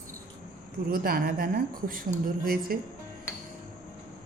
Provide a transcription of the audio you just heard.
পুরো দানা দানা, খুব সুন্দর হয়েছে।